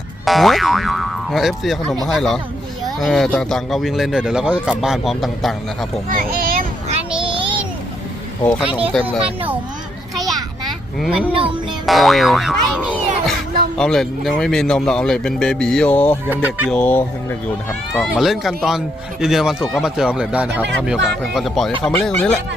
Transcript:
ฮะ FC ขนมมาให้เหรอ ขนมเยอะ เออต่างๆก็วิ่งเล่นด้วยเดี๋ยวเราก็จะกลับบ้านพร้อมต่างๆนะครับผม เอ็มอันนี้ โอ้ขนมเต็มเลย อันนี้คือขนมขยะนะ อืม มันนมเลย เออ ไม่มีนม ออมเล็ตยังไม่มีนมหรอกออมเล็ตเป็น baby โยยังเด็กโยยังเด็กอยู่นะครับก็มาเล่นกันตอนเย็นๆวันศุกร์ก็มาเจอออมเล็ตได้นะครับถ้ามีโอกาสเพื่อนก็จะปล่อยให้เขามาเล่นตรงนี้แหละ